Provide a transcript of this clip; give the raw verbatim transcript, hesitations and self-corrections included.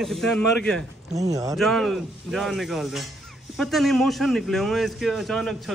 सिब्तैन मर गया है। नहीं यार। जान जान निकाल रहे हैं, पता नहीं मोशन निकले हुए हैं इसके अचानक।